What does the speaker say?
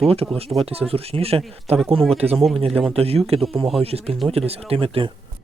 Точок, влаштуватися зручніше та виконувати замовлення для вантажівки, допомагаючи спільноті досягти мети.